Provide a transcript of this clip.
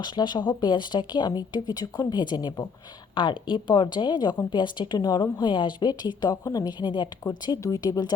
মশলা সহ পেঁয়াজটাকে আমি একটু কিছুক্ষণ ভেজে নেব। আর এ পর্যায়ে যখন পেঁয়াজটা একটু নরম হয়ে আসবে ঠিক তখন আমি এখানে অ্যাড করছি 2 টেবিল।